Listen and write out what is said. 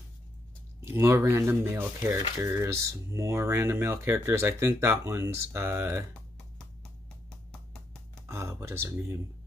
More random male characters. More random male characters. I think that one's, what is her name?